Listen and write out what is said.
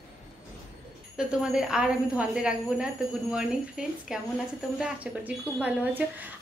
তো তোমাদের আর আমি ধন্দে রাখবো না। তো good morning friends, কেমন আছো তোমরা? আশা করছি খুব ভালো আছো।